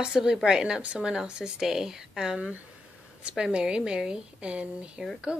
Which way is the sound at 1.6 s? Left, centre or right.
Centre.